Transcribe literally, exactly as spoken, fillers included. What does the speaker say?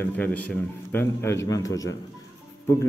Kardeşlerim, ben Ercüment Hoca. Bugün